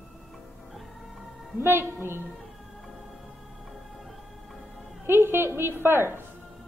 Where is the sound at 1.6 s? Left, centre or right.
Right.